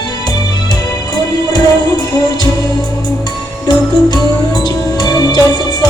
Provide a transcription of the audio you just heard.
คนรักเคยชื่น ดูก็คือชื่นใจสุข